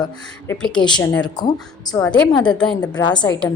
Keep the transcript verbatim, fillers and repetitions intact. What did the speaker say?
Replication இருக்கும். So அதே மாதிரி தான் இந்த பிராஸ் ஐட்டம்.